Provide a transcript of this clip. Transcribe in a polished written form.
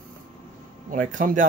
When I come down